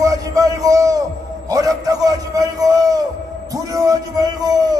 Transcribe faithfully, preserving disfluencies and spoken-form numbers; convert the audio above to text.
하지 말고, 어렵다고 하지 말고, 두려워하지 말고.